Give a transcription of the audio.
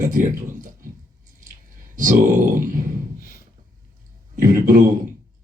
Theatre ಅಂತ. So ಇವರಿಬ್ಬರು.